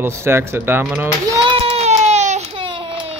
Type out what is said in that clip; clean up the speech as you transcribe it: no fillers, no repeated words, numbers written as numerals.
Little stacks at Domino's. Yay!